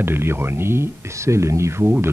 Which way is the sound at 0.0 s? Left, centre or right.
Right.